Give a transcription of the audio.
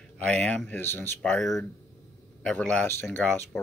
I am his inspired everlasting gospel.